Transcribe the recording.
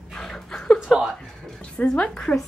It's hot. This is what Chris